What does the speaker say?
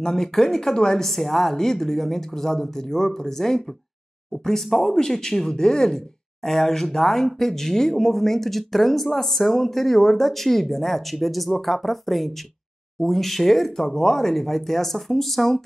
Na mecânica do LCA ali, do ligamento cruzado anterior, por exemplo, o principal objetivo dele é ajudar a impedir o movimento de translação anterior da tíbia, né? A tíbia deslocar para frente. O enxerto agora ele vai ter essa função.